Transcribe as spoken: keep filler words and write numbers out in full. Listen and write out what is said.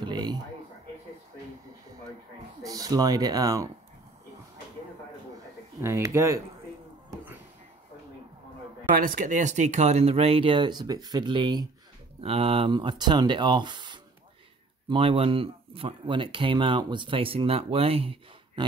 Slide it out. There you go. All right, let's get the S D card in the radio. It's a bit fiddly. Um, I've turned it off. My one, when it came out, was facing that way. Now